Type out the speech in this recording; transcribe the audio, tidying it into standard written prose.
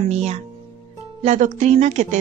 Mía, la doctrina que te